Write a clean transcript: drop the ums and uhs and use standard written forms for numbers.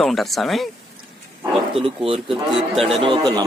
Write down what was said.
ఉంటారు స్వామి. భక్తులు కోరికలు తీరుతాడని ఒక.